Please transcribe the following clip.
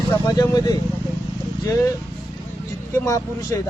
समाजामध्ये जे जितके महापुरुष आहेत.